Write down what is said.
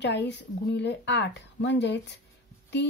40 गुणिले 8 म्हणजेच 3.